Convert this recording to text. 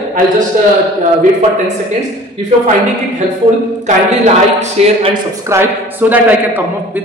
I'll just wait for 10 seconds. If you're finding it helpful, kindly like, share and subscribe so that I can come up with